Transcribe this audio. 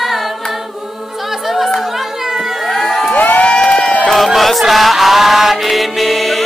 Sama-sama semuanya. Kemesraan ini.